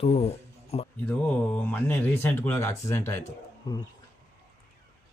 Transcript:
ಇದು ಮೊನ್ನೆ ರೀಸೆಂಟ್ಗಳಾಗ ಆಕ್ಸಿಡೆಂಟ್ ಆಯಿತು.